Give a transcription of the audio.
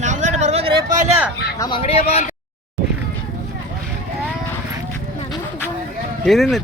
ನಮ್ದಾಟ ಬರ್ಬೇಕ್ರಿಪ್ಪ ಇಲ್ಲ ನಮ್ಮ ಅಂಗಡಿಗೆ ಬಾ ಅಂತ. ಏನೇನು?